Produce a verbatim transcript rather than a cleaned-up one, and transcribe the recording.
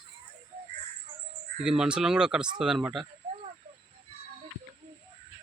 ఇది మనుషులను కూడా కరుస్తుంది అనమాట.